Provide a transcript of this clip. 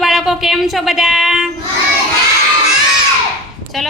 બાળકો, કેમ છો બધા? ચલો.